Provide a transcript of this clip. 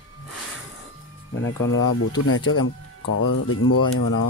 Bên này con loa Bluetooth này trước em có định mua nhưng mà nó.